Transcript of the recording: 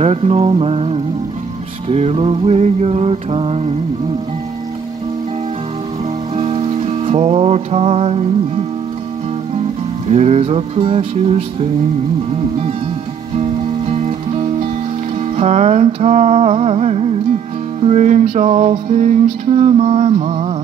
Let no man steal away your time, for time, it is a precious thing, and time brings all things to my mind.